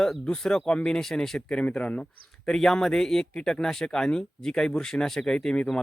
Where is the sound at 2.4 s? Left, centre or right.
Centre.